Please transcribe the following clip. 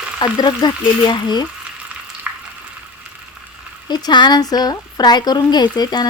अद्रक घातलेली आहे. हे छान असं फ्राय करून घ्यायचं आहे. त्यानंतर.